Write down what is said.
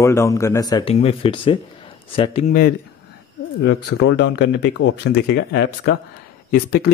Scroll down करना है setting में, फिर से सेटिंग में स्क्रॉल डाउन करने पे एक ऑप्शन दिखेगा ऐप्स का, इस पे क्लिक।